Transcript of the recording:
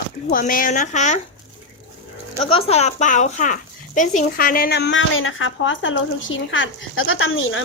หัวแมวนะคะ แล้วก็ซาลาเปาค่ะ เป็นสินค้าแนะนำมากเลยนะคะ เพราะว่า slow ทุกชิ้นค่ะ แล้วก็ตำหนิน้อย